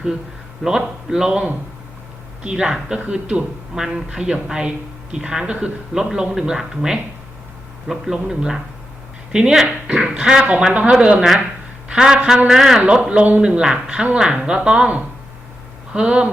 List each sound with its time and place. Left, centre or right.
0.6 s speech: centre
3.0 s speech: right
3.8 s speech: centre
12.8 s speech: right